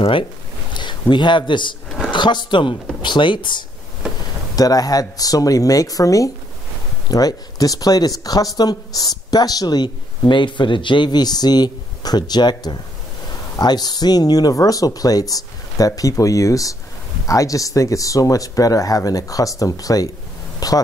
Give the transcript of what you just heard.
All right. We have this custom plate that I had somebody make for me. All right. This plate is custom, specially made for the JVC projector. I've seen universal plates that people use. I just think it's so much better having a custom plate. Plus,